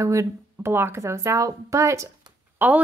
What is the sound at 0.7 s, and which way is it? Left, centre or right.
Speech, right.